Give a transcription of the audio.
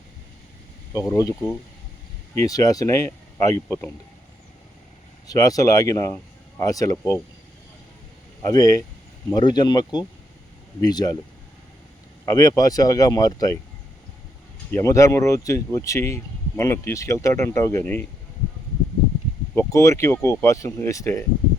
ఒక రోజుకు ఈ శ్వాసనే ఆగిపోతుంది. శ్వాసలు ఆగిన ఆశలు పోవు. అవే మరుజన్మకు బీజాలు, అవే పాశాలుగా మారుతాయి. యమధర్మరాజు వచ్చి మనల్ని తీసుకెళ్తాడంటావు కానీ ఒక్కొక్కరికి ఒక్కొక్క పాశం వేస్తే.